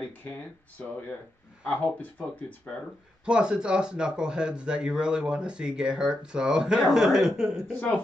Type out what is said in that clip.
He can't. So yeah, I hope his foot gets better. Plus, it's us knuckleheads that you really want to see get hurt. So Yeah, right. So.